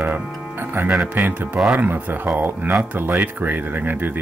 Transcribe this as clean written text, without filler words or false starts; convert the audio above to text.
I'm going to paint the bottom of the hull, not the light gray that I'm going to do the